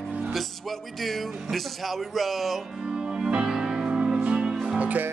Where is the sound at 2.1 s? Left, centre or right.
Centre.